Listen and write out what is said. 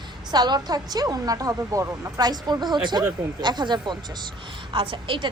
সালোয়ার থাকছে, ওড়নাটা হবে বড় ওড়না। প্রাইস পড়বে হচ্ছে 1050। 1050। আচ্ছা, এইটা।